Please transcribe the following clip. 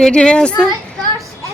Ready হয়ে আছে।